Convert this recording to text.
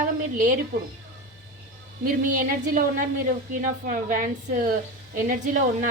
మీరు లేరు ఇప్పుడు. మీరు మీ ఎనర్జీలో ఉన్నారు, మీరు queen of wands ఎనర్జీలో ఉన్నారు.